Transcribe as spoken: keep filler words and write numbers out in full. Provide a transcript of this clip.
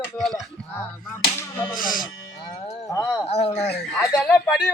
அந்த வேலை. அதெல்லாம் படி.